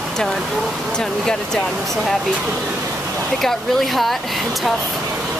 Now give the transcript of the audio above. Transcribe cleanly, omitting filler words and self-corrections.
Done. Done. We got it done. I'm so happy. It got really hot and tough.